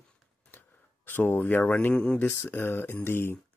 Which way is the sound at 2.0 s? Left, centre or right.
Centre.